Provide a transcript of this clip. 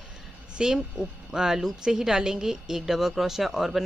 Same loop से ही डालेंगे, एक डबल क्रोशिया और बना।